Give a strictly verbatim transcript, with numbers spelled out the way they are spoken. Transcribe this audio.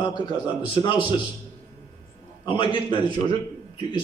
Hakkı kazandı. Sınavsız. Ama gitmedi çocuk.